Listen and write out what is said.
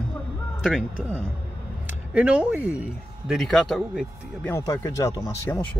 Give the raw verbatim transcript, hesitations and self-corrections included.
Trenta. E noi, dedicata a Rughetti, abbiamo parcheggiato, ma siamo soli.